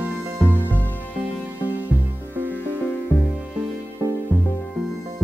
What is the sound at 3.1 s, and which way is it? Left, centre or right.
Music, left.